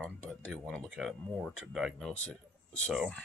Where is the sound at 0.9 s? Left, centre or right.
Centre.